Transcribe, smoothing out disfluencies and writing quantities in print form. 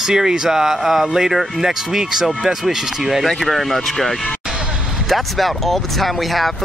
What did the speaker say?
Series later next week. So best wishes to you, Eddie. Thank you very much, Greg. That's about all the time we have for